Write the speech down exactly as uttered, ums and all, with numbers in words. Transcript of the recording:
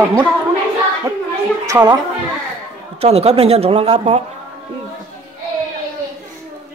Mất mất cho nó cho được các bên nhân trong lăng áp đó.